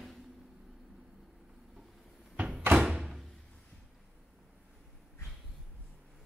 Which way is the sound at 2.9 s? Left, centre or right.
Centre.